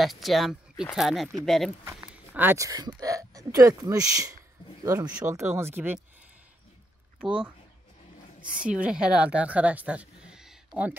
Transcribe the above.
Açacağım bir tane biberim aç dökmüş. Görmüş olduğunuz gibi bu sivri herhalde arkadaşlar. 10.